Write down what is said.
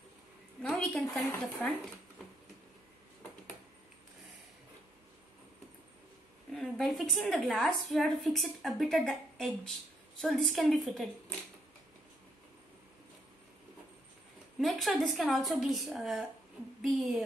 Now we can connect the front. By fixing the glass, you have to fix it a bit at the edge so this can be fitted. Make sure this can also be